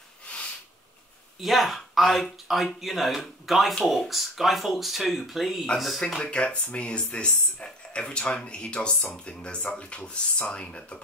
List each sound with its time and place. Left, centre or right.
1.4 s speech: centre
6.2 s speech: left